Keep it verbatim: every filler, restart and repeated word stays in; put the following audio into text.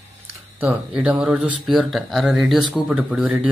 ତ ଏଇଟା ମୋର ଯୋଉ ସ୍ପିୟରଟା, ଆର ରେଡିୟସ୍ କୋଉ ପଟେ ପଡ଼ିବ? ରେଡିୟସ୍।